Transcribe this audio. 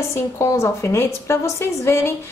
Assim com os alfinetes para vocês verem.